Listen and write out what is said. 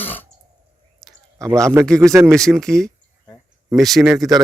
আমরা আপনি কি কইছেন, মেশিন কি? মেশিনের কি তারা?